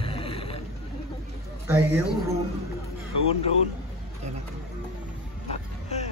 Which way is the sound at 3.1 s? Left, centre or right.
Right.